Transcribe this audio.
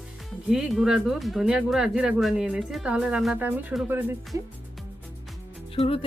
ঘি, গুঁড়া দুধ, ধনিয়া গুঁড়া আর জিরা গুঁড়া নিয়ে নিয়েছি। তাহলে রান্নাটা আমি শুরু করে দিচ্ছি। শুরুতে।